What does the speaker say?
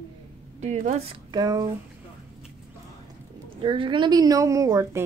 Dude, let's go. There's gonna be no more things.